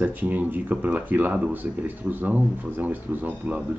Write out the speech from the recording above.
Setinha indica para que lado você quer a extrusão. Vou fazer uma extrusão para o lado.